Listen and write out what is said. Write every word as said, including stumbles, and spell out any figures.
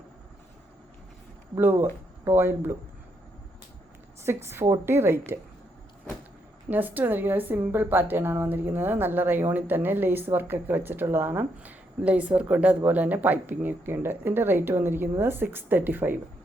Blue, royal blue, six forty rate. Next വന്നിരിക്കുന്നത് simple pattern ആണ് വന്നിരിക്കുന്നത്. നല്ല റയോണിൽ തന്നെ ലേസ് വർക്കൊക്കെ വെച്ചിട്ടുള്ളതാണ്. ലേസ് വർക്കുണ്ട്, അതുപോലെ തന്നെ പൈപ്പിംഗ് ഒക്കെ ഉണ്ട്. ഇതിന്റെ റേറ്റ് വന്നിരിക്കുന്നത് six thirty five.